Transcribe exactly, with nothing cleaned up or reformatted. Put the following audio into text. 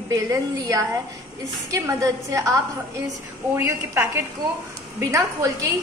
बेलन लिया है, इसके मदद से आप इस ओरियो के पैकेट को बिना खोल के ही।